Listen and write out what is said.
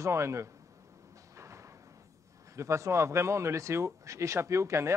Un nœud. De façon à vraiment ne laisser échapper aucun air.